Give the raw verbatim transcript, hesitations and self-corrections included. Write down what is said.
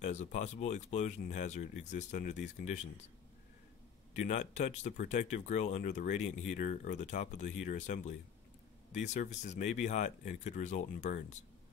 as a possible explosion hazard exists under these conditions. Do not touch the protective grill under the radiant heater or the top of the heater assembly. These surfaces may be hot and could result in burns.